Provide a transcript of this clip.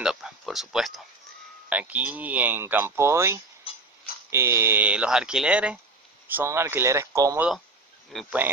Por supuesto. Aquí en Campoy, los alquileres son alquileres cómodos. Pueden